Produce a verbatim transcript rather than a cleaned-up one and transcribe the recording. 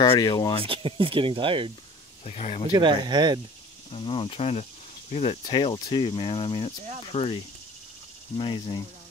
Cardio on. He's getting tired. It's like, all right, I'm Look at that head. I don't know. I'm trying to look at that tail too, man. I mean, it's pretty amazing.